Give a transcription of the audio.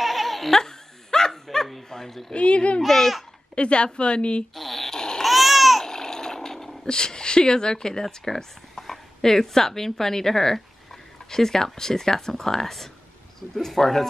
Even baby finds it crazy. Even baby. Is that funny? She goes, okay, that's gross. It stopped being funny to her. She's got some class. So this part has